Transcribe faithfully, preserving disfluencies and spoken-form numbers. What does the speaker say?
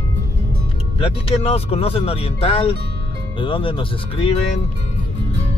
Platíquenos, ¿conocen Oriental? ¿De dónde nos escriben?